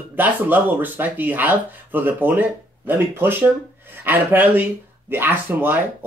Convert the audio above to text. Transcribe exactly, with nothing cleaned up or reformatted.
That's the level of respect that you have for the opponent. Let me push him. And apparently, they asked him why.